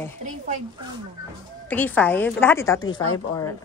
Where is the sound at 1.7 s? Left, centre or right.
Centre.